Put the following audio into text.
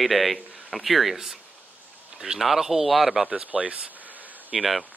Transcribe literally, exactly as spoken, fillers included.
Heyday. I'm curious. There's not a whole lot about this place, you know.